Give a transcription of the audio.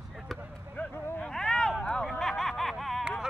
Out!